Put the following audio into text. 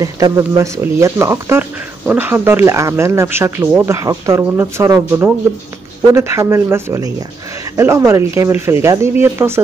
نهتم بمسؤولياتنا أكتر ونحضر لأعمالنا بشكل واضح أكتر ونتصرف بنضج ونتحمل مسؤولية. القمر الكامل في الجدي بيتصل.